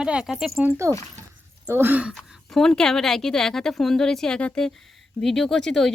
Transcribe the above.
এক হাতে ফোন তো তো ফোন ক্যামেরায়, কিন্তু এক হাতে ফোন ধরেছি, এক হাতে ভিডিও করছি, তো ওই।